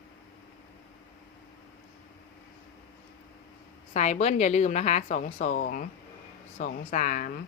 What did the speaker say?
สายเบิ้ลอย่าลืมนะคะ 22 23